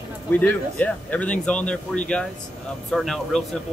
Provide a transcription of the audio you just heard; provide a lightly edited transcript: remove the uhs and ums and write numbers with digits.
We do, yeah. Everything's on there for you guys. Starting out real simple.